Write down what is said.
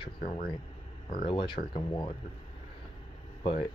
And rain, or electric and water. But